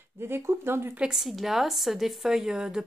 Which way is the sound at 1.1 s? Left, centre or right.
Centre.